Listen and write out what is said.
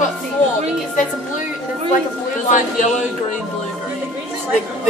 Got four because there's like a blue line There's like yellow, green, blue, green. The